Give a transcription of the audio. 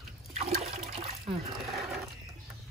Ừ.